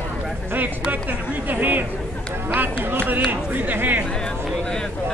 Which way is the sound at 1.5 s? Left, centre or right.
Right.